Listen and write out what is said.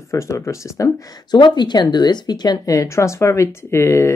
First order system. So what we can do is we can transfer with